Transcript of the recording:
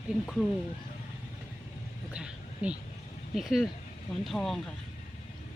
เป็นครู ดูค่ะ นี่คือหมอนทองค่ะ